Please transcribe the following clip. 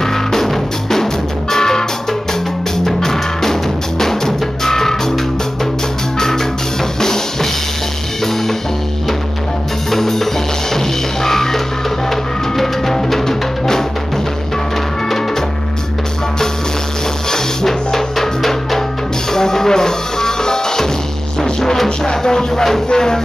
Yes. Rock and roll. Switch your track on you right there.